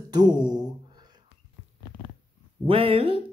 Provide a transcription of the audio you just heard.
Do? Well,